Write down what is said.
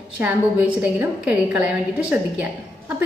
Shampoo ഉപയോഗിച്ചിട്ടെങ്കിലും കഴുകിക്കളയാൻ വേണ്ടിയിട്ട് ശ്രദ്ധിക്കുക. അപ്പോൾ